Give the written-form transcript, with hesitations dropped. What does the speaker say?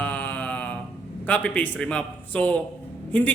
Copy paste remap. So, hindi